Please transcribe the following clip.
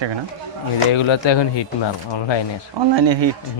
টাকা না? এই যে এগুলো তো এখন হিট মাল অনলাইনের। অনলাইনে হিট।